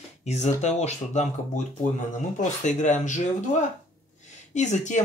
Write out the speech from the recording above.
Из-за того, что дамка будет поймана, мы просто играем gf2 и затем